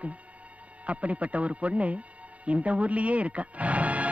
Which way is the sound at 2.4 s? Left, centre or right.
Right.